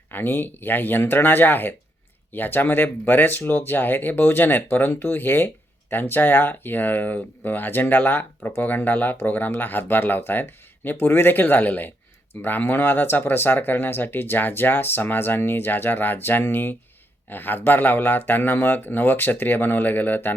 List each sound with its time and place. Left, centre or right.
0.1 s speech: left